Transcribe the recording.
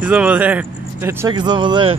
He's over there. That truck is over there.